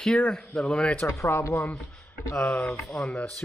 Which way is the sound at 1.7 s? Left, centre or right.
Left.